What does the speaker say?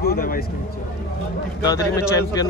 दादरी में चैंपियन।